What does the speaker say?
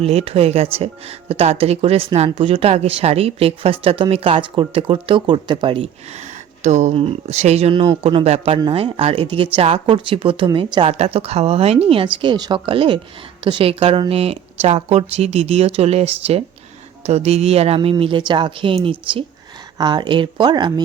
Late হয়ে গেছে, তো তাড়াতাড়ি করে স্নান পুজোটা আগে সারি। ব্রেকফাস্টটা তো আমি কাজ করতে করতেও করতে পারি, তো সেই জন্য কোনো ব্যাপার নয়। আর এদিকে চা করছি প্রথমে, চাটা তো খাওয়া হয়নি আজকে সকালে, তো সেই কারণে চা করছি। দিদিও চলে এসছে, তো দিদি আর আমি মিলে চা খেয়ে নিচ্ছি। আর এরপর আমি